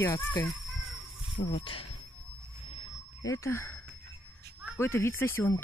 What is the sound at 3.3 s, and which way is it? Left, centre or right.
Speech, centre.